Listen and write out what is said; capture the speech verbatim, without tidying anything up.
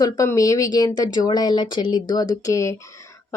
ಸ್ವಲ್ಪ ಮೇವಿಗೆ ಅಂತ ಜೋಳ ಎಲ್ಲ ಚೆಲ್ಲಿದ್ದು, ಅದಕ್ಕೆ.